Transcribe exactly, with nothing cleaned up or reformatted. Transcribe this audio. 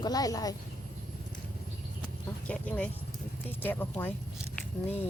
ก็ไล่ไล่ เอาแกะยังไงที่แกะบักหอย นี่